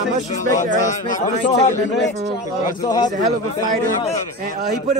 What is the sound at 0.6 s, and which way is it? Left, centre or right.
Speech, left.